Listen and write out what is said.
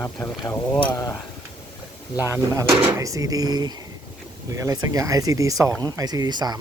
ครับแถวแถว ลานอะไร ICD หรืออะไรสักอย่าง ICD 2 ICD 3